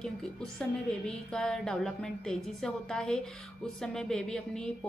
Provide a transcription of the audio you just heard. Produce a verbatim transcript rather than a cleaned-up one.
क्योंकि उस समय बेबी का डेवलपमेंट तेज़ी से होता है। उस समय बेबी अपनी।